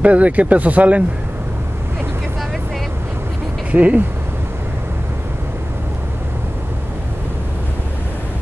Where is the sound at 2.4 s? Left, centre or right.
Centre.